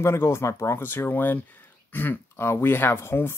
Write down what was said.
I'm going to go with my Broncos here win. We have home.